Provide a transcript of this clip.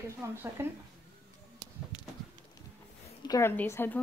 Give one second. Grab these headphones.